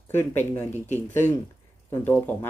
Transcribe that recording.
ขึ้นเป็นเงินจริงๆ ซึ่งส่วนตัวผม